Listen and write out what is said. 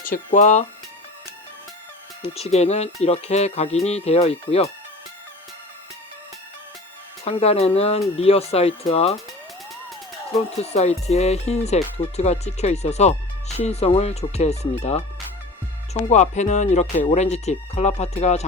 좌측과 우측에는 이렇게 각인이 되어 있고요. 상단에는 rear sight와 front sight에 흰색 dot가 찍혀 있어서 시인성을 좋게 했습니다. 총구 앞에는 이렇게 오렌지 tip 칼라 part가.